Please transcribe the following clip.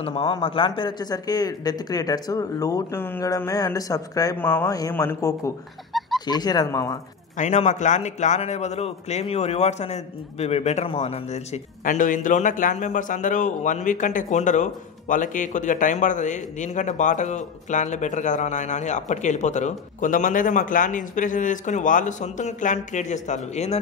మామ. మా క్లాన్ పేరు వచ్చేసరికి death creators. Loot మింగడమే and subscribe మామ, ఏం అనుకోకు, చేసేరాదు మామ. అయినా మా క్లాన్ని క్లాన్ అనే బదులు claim your rewards అనేది బెటర్ మామ నన్ను తెలిసి. అండ్ ఇందులో ఉన్న క్లాన్ మెంబర్స్ అందరూ 1 వీక్ కంటే కొండరు, వాళ్ళకి కొద్దిగా టైం పడుతుంది. దీనికంటే బాట క్లాన్లే బెటర్ కదరా నాయన అని అప్పటికే వెళ్ళిపోతారు. కొంతమంది అయితే మా క్లాన్ని ఇన్స్పిరేషన్ చేసుకొని వాళ్ళు సొంతంగా క్లాన్ క్రియేట్ చేస్తారు. ఏంటంటే